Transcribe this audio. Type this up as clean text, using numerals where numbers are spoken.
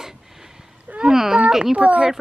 Getting you prepared for